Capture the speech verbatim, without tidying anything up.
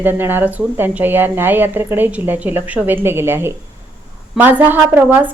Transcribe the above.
देणार असून त्यांच्या या न्याययात्रेकडे जिल्ह्याचे लक्ष वेधले गेले आहे. माझा हा प्रवास.